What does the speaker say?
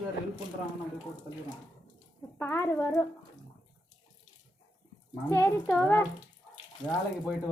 வேறு ஹெல்ப் பண்ணுறாங்கன்னு அப்படியே போட்டு தள்ளிடுறான். பாரு வரும். சரி தோவ. வேலைக்கு போயிட்டு.